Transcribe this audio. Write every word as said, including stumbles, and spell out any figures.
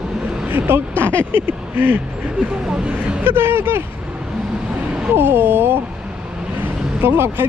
ตกใจ ก็ได้ได้โอ้โห สำหรับใคร